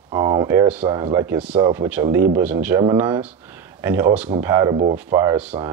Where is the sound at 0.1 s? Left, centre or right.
Centre.